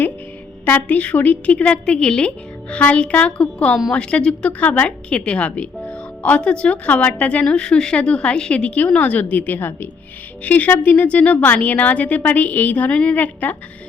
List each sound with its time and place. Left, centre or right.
0.6 s a woman's voice: left